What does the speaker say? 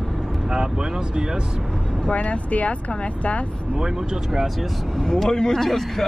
Buenos días. Buenos días, ¿cómo estás? Muy muchas gracias. Muy muchas.